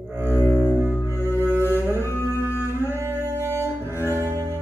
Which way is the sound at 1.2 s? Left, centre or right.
Left.